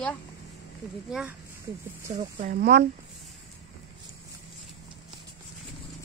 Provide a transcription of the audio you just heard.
Ya, bibitnya bibit jeruk lemon.